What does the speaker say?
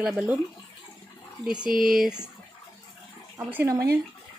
Labellum. This is apa sih namanya?